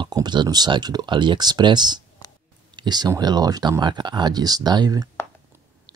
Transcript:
Compra no site do AliExpress. Esse é um relógio da marca Addiesdive.